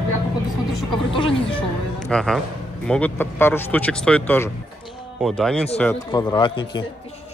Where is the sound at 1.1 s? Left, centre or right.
Centre.